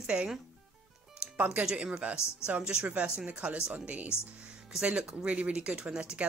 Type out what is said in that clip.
Thing, but I'm going to do it in reverse. So I'm just reversing the colours on these because they look really, really good when they're together.